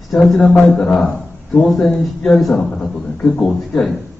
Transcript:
7、8年前から朝鮮引き上げ者の方とね、結構お付き合い。